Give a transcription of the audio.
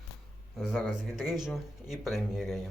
Зараз відріжу і приміряємо.